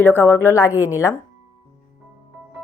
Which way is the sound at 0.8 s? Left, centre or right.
Left.